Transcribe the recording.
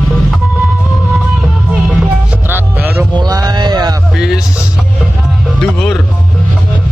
Start baru mulai habis duhur.